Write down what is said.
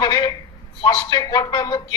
मध्ये fast track court में हम लोग।